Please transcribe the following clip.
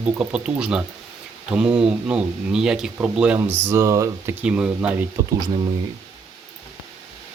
Потужна, тому, ну, ніяких проблем з такими навіть потужними.